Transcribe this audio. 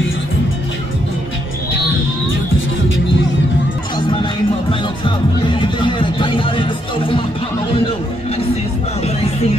Cross my name up, ain't no top. They had a gang out at the store for my pop my window. I can see a spot, but I ain't seen.